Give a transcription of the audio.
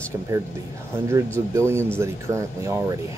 Compared to the hundreds of billions that he currently already